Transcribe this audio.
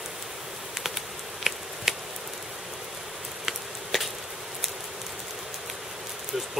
Just